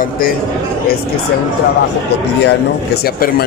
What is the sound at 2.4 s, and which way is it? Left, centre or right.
Speech, left.